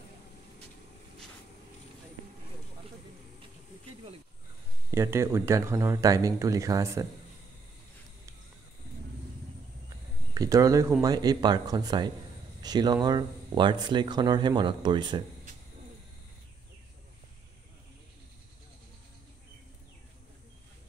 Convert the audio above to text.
ইয়াতে উদ্যানখনৰ টাইমিংটো লিখা আছে। ভিতৰলৈ সোমাই এই পাৰ্কখন চাই শ্বিলঙৰ ৱাৰ্ডছ লেকখনৰহে মনত পৰিছে।